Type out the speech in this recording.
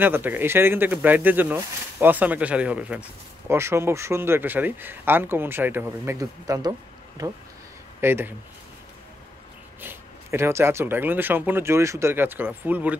3000 টাকা। এই শাড়ি কিন্তু একটা ব্রাইডদের জন্য অসাম একটা শাড়ি হবে ফ্রেন্ডস, অসম্ভব সুন্দর একটা শাড়ি, আনকমন শাড়িটা হবে। মেঘদূত টান তো, এই দেখেন, এটা হচ্ছে আঁচলটা। এগুলো কিন্তু সম্পূর্ণ জরি সুতার কাজ করা, ফুল বডি।